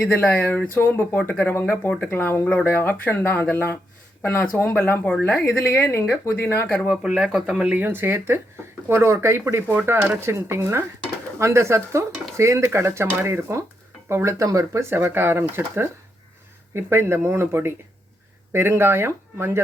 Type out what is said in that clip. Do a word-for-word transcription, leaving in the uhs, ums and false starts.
இதில் சோம்பு போட்டுக்கிறவங்க போட்டுக்கலாம், உங்களோட ஆப்ஷன் தான் அதெல்லாம். இப்போ நான் சோம்பெல்லாம் போடல. இதுலேயே நீங்கள் புதினா, கருவேப்பிலை, கொத்தமல்லியும் சேர்த்து ஒரு ஒரு கைப்பிடி போட்டு அரைச்சிட்டிங்கன்னா அந்த சத்தும் சேர்ந்து கிடச்ச மாதிரி இருக்கும். இப்போ உளுத்தம்பருப்பு செவக்க ஆரம்பிச்சிடுத்து. இப்போ இந்த மூணு பொடி பெருங்காயம், மஞ்சள்.